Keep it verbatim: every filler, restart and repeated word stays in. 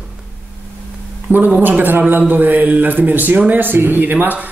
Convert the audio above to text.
Bueno, vamos a empezar hablando de las dimensiones y, y demás.